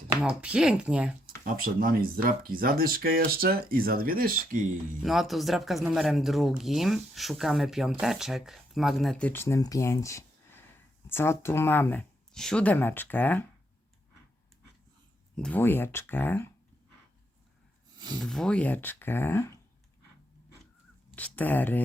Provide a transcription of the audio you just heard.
No pięknie. A przed nami zdrapki za dyszkę jeszcze i za dwie dyszki. No tu zdrapka z numerem drugim. Szukamy piąteczek w magnetycznym 5. Co tu mamy? Siódemeczkę, dwójeczkę, dwójeczkę, cztery.